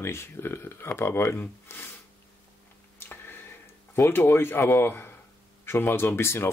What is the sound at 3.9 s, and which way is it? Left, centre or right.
A man's voice, left.